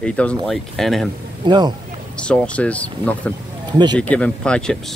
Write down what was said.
He doesn't like anything. No. Sauces, nothing. You give him pie chips.